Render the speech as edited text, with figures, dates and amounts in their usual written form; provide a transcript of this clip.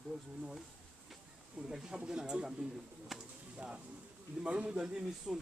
Those who know it, kuli kachithapo kena kambiri. Ndimalumidwa ndi misunda.